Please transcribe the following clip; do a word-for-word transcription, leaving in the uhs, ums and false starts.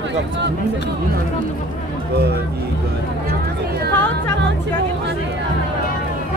그러니까 우리는 우리는 그, 이, 그, 저쪽에 파우치 한번 구경해보세요.